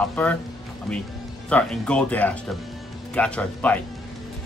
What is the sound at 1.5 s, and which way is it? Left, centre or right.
Speech, centre.